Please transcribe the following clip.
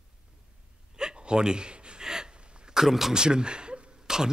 아니, 그럼 당신은